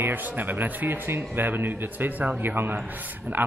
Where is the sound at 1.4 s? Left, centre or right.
Right.